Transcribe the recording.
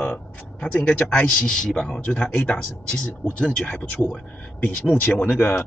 它这应该叫 ICC 吧，哈，就是它 ADAS，其实我真的觉得还不错哎，比目前我那个。